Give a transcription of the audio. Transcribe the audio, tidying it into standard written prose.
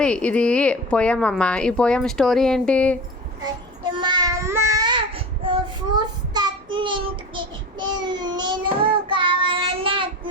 ఇది పోయమమ్మ. ఈ poem story ఏంటి? మా అమ్మ ఫ్రూట్స్ తెస్తుంది ఇంటికి. నేను కావాలని.